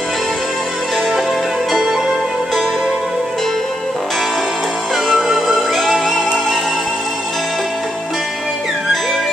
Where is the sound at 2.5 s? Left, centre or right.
Centre.